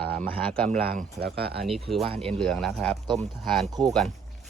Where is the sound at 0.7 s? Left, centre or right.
Right.